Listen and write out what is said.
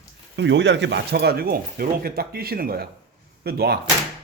그럼 여기다 이렇게 맞춰가지고 이렇게 딱 끼시는 거야. 놔.